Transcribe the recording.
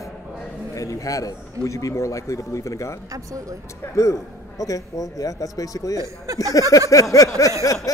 and you had it, would you be more likely to believe in a god? Absolutely. Boo. Okay, well, yeah, that's basically it.